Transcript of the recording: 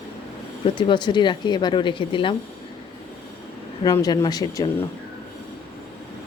প্রতি বছরই রাখি, এবারও রেখে দিলাম রমজান মাসের জন্য।